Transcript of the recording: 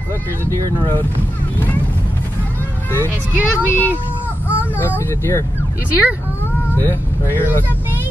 Look, there's a deer in the road. See? Excuse me. Look, there's a deer. He's here? See? Right here, look.